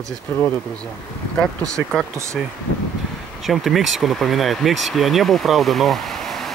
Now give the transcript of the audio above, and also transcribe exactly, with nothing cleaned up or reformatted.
Здесь природа, друзья. Кактусы, кактусы. Чем-то Мексику напоминает. В Мексике я не был, правда, но.